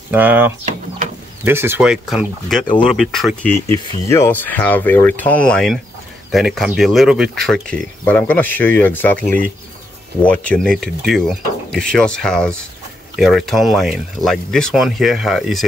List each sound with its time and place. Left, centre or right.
0.1 s speech: centre
2.6 s speech: centre
2.9 s speech: centre